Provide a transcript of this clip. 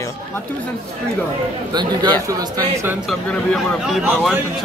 My 2 cents is free though. Thank you guys for this 10 cents. I'm gonna be able to feed my wife and